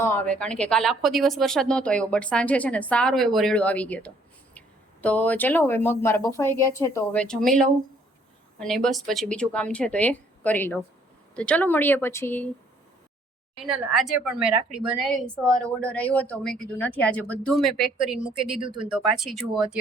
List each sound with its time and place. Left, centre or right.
0.0 s a woman's voice: centre
13.6 s a woman's voice: centre
18.6 s speech: right
18.9 s a woman's voice: centre